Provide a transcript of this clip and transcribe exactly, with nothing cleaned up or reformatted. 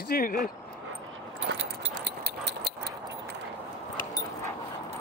Dude.